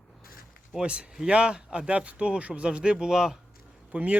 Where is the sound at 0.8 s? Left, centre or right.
Right.